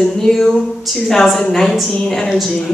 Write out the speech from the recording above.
The new 2019 energy.